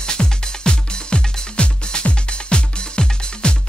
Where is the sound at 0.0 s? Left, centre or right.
Left.